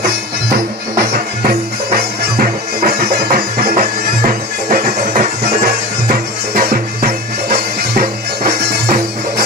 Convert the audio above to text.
(no speech)